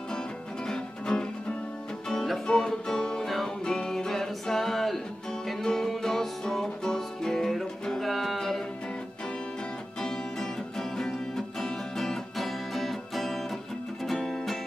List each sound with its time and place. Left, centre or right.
0.7 s music: centre
3.3 s music: centre
3.6 s music: centre
8.0 s music: centre
9.9 s music: centre